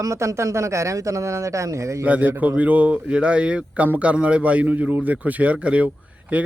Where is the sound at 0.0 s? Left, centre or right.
Right.